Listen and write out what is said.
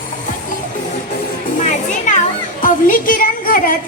माझे नाव अवनी किरण घरत.